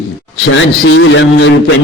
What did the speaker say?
ഝാൻസിയിലന്നൊരു.